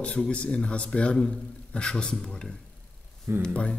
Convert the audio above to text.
Zuges in Hasbergen erschossen wurde. Bei